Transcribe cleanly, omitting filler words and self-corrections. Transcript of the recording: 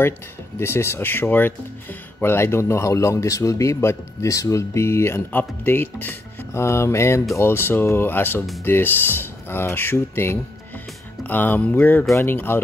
This is a short, well, I don't know how long this will be, but this will be an update. And also, as of this shooting, we're running out.